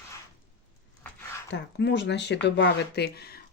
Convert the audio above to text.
Так, можна ще додати.